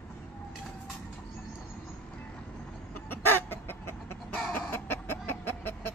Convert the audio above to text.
(no speech)